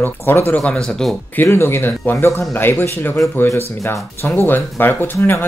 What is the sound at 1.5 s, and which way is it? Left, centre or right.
Speech, left.